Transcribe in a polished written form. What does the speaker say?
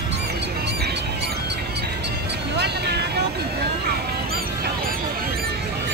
你问的吗？这个品质很好哦，那小狗。